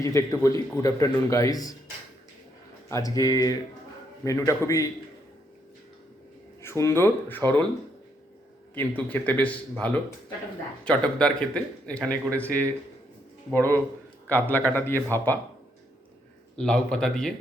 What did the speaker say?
একটু বলি, good afternoon guys. আজকে মেনুটা খুবই সুন্দর, সরল, কিন্তু খেতে বেশ ভালো, চটকদার খেতে। এখানে করেছে বড় কাতলা কাটা দিয়ে ভাপা, লাউ পাতা দিয়ে।